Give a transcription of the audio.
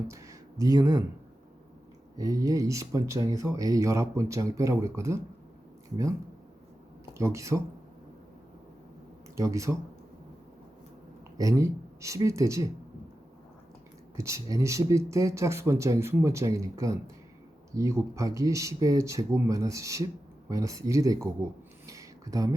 니은은 A의 20번째 항에서 A의 19번째 항을 빼라고 그랬거든. 그러면 여기서 n이 10일 때지? 그치. N이 10일 때 짝수 번째 항이 순번째 항이니까 2 곱하기 10의 제곱 마이너스 10 마이너스 1이 될 거고, 그 다음에.